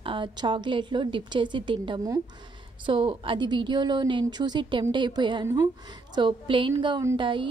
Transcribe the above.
చాక్లెట్లో dip చేసి తింటాము. So అది వీడియోలో నేను చూసి టెంప్ట్ అయిపోయాను. సో ప్లెయిన్గా ఉంటాయి.